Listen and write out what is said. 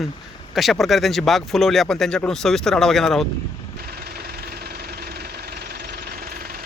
कशा प्रकारे त्यांची बाग फुलवली, आपण त्यांच्याकडून सविस्तर आढावा घेणार आहोत.